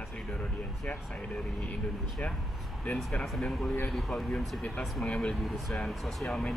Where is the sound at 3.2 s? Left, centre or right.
Centre.